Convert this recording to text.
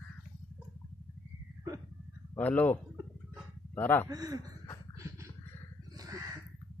ہیلو، تارا۔